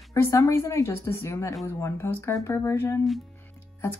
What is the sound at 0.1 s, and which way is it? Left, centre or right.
A woman's voice, left.